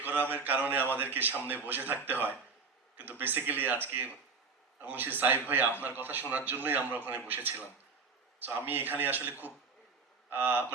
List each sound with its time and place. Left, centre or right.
0.0 s a sound: right
0.9 s speech: right
8.4 s speech: right